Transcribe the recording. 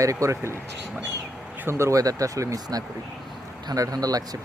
বাইরে করে ফেলি, মানে সুন্দর ওয়েদারটা আসলে মিস না করি। ঠান্ডা ঠান্ডা লাগছে।